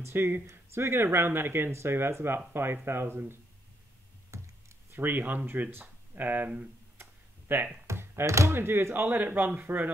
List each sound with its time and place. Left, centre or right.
0.0 s speech: right
4.3 s computer keyboard: right
4.9 s speech: right
7.0 s a sound: right
7.8 s computer keyboard: right
8.3 s speech: right
8.5 s speech: right